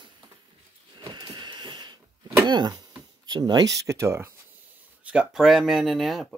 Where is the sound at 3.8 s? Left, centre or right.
Right.